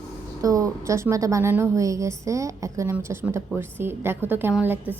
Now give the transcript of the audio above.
তো চশমাটা বানানো হয়ে গেছে, এখন আমি চশমাটা পরছি। দেখো তো কেমন লাগতেছে।